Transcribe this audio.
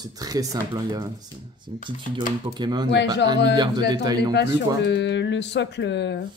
C'est très simple, hein, c'est une petite figurine Pokémon, il n'y a pas un milliard de détails non plus, sur quoi. Le socle.